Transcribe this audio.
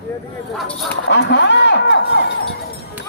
ఆహా!